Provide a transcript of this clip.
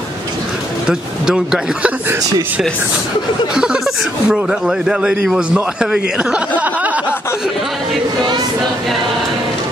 Don't guy. Jesus. Bro, that lady was not having it.